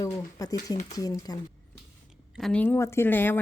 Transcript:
ดูปฏิทินจีนกัน อันนี้งวดที่แล้ว